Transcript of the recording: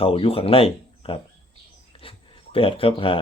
เข้าอยู่ข้างในครับ 8 กับ